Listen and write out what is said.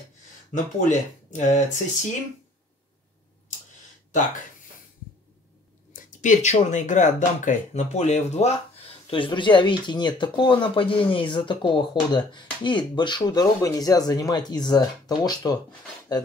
На поле c7. Так. Теперь черные играют дамкой на поле f2. То есть, друзья, видите, нет такого нападения из-за такого хода. И большую дорогу нельзя занимать из-за того, что